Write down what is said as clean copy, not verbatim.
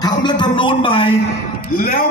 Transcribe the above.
ทำรัฐธรรมนูญใหม่ แล้ว